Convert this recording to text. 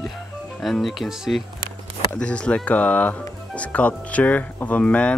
And you can see this is like a sculpture of a man.